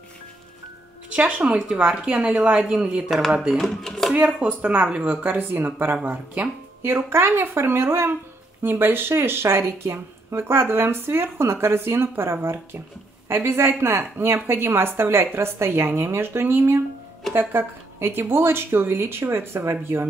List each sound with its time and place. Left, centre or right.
1.1 s a woman's voice: right
3.5 s speech: centre
4.4 s speech: right
6.0 s speech: right
6.8 s speech: right